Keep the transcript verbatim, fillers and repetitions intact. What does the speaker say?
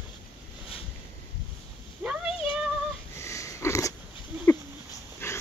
Yummy!